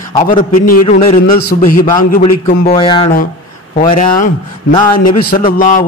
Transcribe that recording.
അവർ പിന്നീട് ഉണരുന്നത് സുബ്ഹി ബാങ്ക് വിളിക്കുമ്പോഴാണ്. പോരാ, നബി സല്ലല്ലാഹു